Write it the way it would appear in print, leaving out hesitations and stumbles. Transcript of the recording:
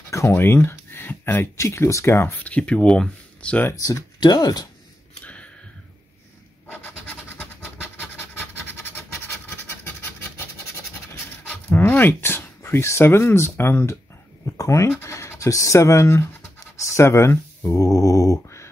Coin and a cheeky little scarf to keep you warm. So it's a dud. All right, 3 sevens and a coin. So 7, 7. Ooh.